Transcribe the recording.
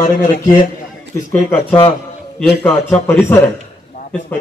बारे में रखी है। इसको एक अच्छा परिसर है। इस।